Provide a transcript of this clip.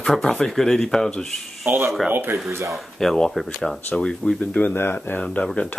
Probably a good 80 pounds of All that crap. Wallpaper's out. Yeah, the wallpaper's gone. So we've been doing that, and we're getting